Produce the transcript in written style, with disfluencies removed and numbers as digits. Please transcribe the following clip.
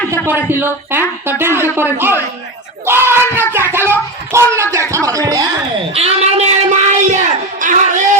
করেছিল, হ্যাঁ, তো ডান্স করেছিল। কোন না দেখালো, কোন না দেখালো আমার মেয়ের মাইরে, আরে।